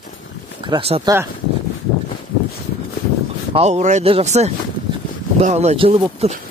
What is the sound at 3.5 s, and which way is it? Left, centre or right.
Speech, right.